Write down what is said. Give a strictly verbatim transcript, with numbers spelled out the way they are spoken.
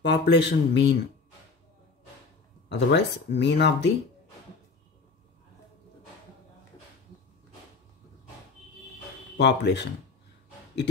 Population mean, otherwise mean of the population. It